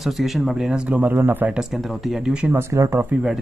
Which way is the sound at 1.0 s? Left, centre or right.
Right.